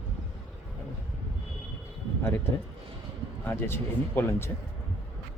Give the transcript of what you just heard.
આ રીતે આ જે છે એની પોલન છે.